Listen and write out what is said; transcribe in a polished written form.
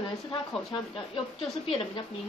可能是他口腔比较又就是变得比较敏。